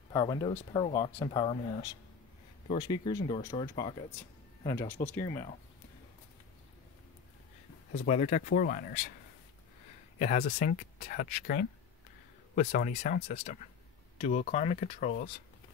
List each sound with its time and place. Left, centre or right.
0.1 s speech: centre
7.9 s speech: left
10.1 s speech: left